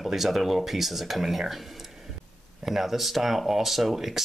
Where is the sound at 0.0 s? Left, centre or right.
Centre.